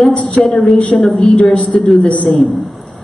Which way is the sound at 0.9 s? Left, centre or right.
Centre.